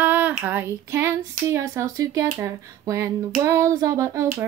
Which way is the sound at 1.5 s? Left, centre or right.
Right.